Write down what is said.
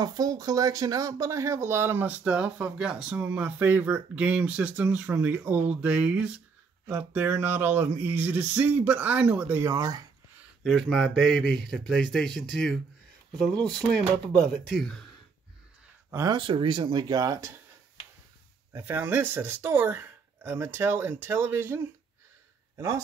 A full collection up, but I have a lot of my stuff. I've got some of my favorite game systems from the old days up there. Not all of them easy to see, but I know what they are. There's my baby, the PlayStation 2, with a little Slim up above it too. I also recently got, I found this at a store, a Mattel Intellivision, and also